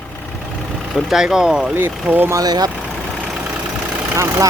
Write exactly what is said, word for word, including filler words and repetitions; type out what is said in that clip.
สนใจก็รีบโทรมาเลยครับ ห้ามพลาด